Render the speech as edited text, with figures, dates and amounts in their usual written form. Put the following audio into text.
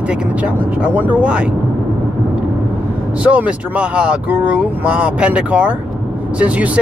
Taking the challenge. I wonder why. So, Mr. Maha Guru, Maha Pendekar, since you say